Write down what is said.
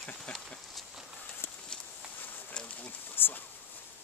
Det er vondt, altså.